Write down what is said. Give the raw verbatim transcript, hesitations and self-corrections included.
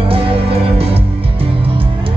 Verte.